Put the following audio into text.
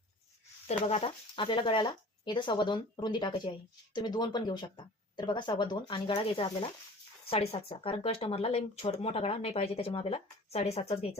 तर बघा, आता आपल्याला गळ्याला इथं 2.25 रुंदी टाकायची आहे. तुम्ही 2 पण घेऊ शकता. तर बघा, 2.25 आणि गळा घ्यायचा आपल्याला 7.5चा, कारण कस्टमरला लई मोठा गळा नाही पाहिजे, त्याच्यामुळे आपल्याला 7.5चाच घ्यायचा.